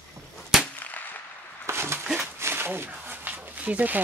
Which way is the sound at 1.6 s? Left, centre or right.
Right.